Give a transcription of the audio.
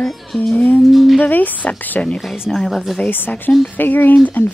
In the vase section. You guys know I love the vase section. Figurines and